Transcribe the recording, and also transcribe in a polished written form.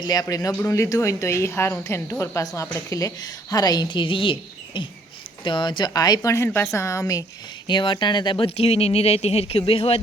એટલે આપણે નબળું લીધું હોય ને તો એ સારું થાય ને ઢોર પાછું આપણે ખીલે હારા અહીંથી રીએ. તો જો આય પણ હે ને પાછા અમે એ વટાણે તો બધી નિરાયતી હરખ્યું બેહવા.